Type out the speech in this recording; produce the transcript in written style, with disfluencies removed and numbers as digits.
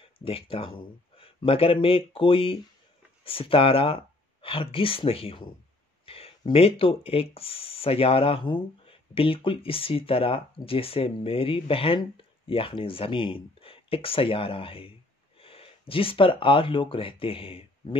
देखता हूँ, मगर मैं कोई सितारा हरगिज़ नहीं हूँ। मैं तो एक सयारा हूँ, बिल्कुल इसी तरह जैसे मेरी बहन यानी ज़मीन एक सयारा है जिस पर आप लोग रहते हैं।